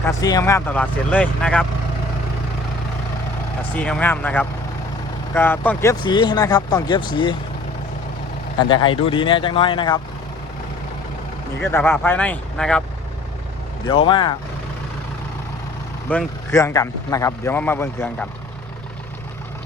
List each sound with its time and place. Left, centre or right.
0.0 s a man's voice: centre
3.8 s a man's voice: centre
8.5 s speech: centre
11.6 s a man's voice: centre
13.8 s speech: left
16.0 s a man's voice: centre